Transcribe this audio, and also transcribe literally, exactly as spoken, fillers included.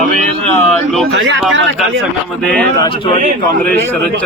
रावेर अ, लोकसभा मतदारसंघामध्ये राष्ट्रवादी काँग्रेस शरदचंद्र.